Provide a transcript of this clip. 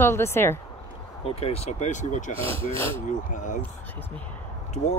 All this here. Okay, so basically what you have there, you have Excuse me. Dwarf.